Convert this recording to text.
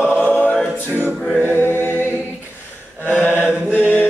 Hard to break, and this.